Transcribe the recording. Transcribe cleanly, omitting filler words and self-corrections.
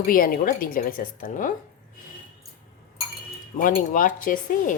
బియ్యాన్ని కూడా దీంట్లో వేసేస్తాను. మార్నింగ్ వాష్ చేసి.